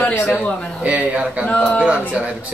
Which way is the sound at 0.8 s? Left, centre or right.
Right.